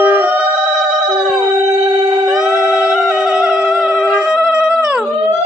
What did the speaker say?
(no speech)